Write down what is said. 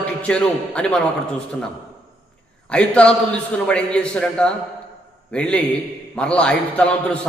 ఇచ్చాను అని మనం అక్కడ చూస్తున్నాం. 5 తలాంతులు తీసుకున్నవాడు ఏం చేస్తాడంట? వెళ్ళి మరలా 5 తలాంతులు.